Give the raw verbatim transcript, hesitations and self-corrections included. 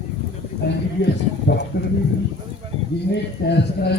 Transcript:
M B B S doctor the face, جنے test کرائے۔